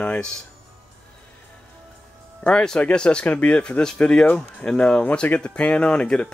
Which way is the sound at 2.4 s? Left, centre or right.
Centre.